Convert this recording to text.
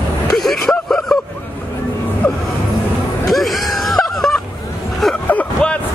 Peekaboo! What's